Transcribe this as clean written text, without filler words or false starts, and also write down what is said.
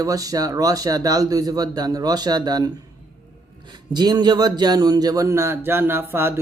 জবর শা, রশা, দাল দুই জবর দান, রশাদান। জিম জবর জা, নুন জবর না, জানা, ফা।